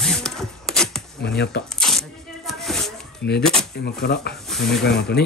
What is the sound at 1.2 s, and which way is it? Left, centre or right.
Speech, left.